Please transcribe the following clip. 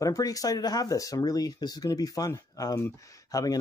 But I'm pretty excited to have this. This is going to be fun. Having a